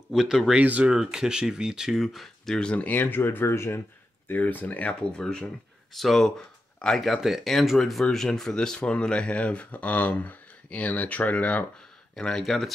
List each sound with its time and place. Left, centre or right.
0.1 s speech: centre
0.6 s speech: centre; by 3.8 s left
4.3 s speech: left
5.2 s speech: centre
12.2 s speech: centre